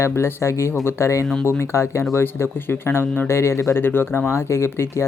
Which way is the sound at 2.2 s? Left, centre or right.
Left.